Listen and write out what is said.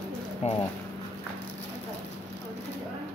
Oh.